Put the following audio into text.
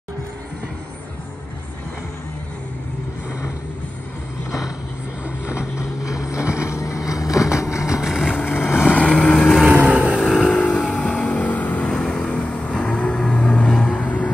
(no speech)